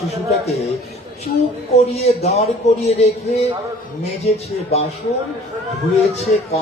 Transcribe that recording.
শিশুটাকে চুপ করিয়ে দাঁড় করিয়ে রেখে মেজেছে বাসন, ধুয়েছে।